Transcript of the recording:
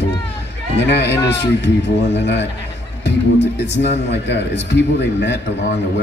And they're not industry people, and they're not people, it's nothing like that. It's people they met along the way.